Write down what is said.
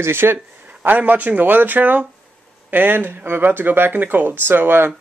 Shit. I'm watching the Weather Channel, and I'm about to go back in the cold. So,